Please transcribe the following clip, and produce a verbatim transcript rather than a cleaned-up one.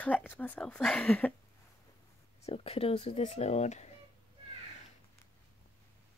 Collect myself. Sort of cuddles with this little one.